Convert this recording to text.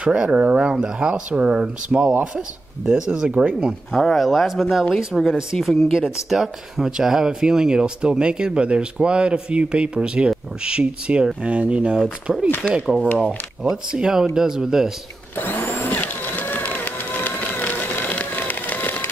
Shredder around the house or a small office, this is a great one. All right, last but not least, we're going to see if we can get it stuck, which I have a feeling it'll still make it, but there's quite a few papers here, or sheets here, and you know, it's pretty thick overall. Let's see how it does with this.